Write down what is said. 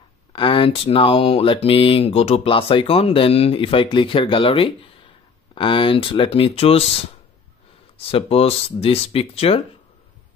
And now let me go to plus icon. Then if I click here gallery, and let me choose suppose this picture.